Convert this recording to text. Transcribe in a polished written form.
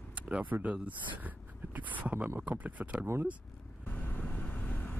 Dafür, dass es die Farbe einmal komplett verteilt worden ist.